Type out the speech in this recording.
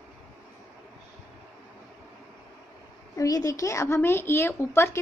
अब ये देखिए, अब हमें ये ऊपर की